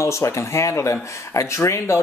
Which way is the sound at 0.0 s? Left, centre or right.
Left.